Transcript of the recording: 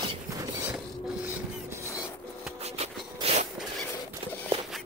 (no speech)